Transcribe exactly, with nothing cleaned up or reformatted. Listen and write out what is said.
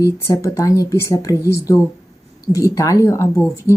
Це питання після приїзду в Італію або в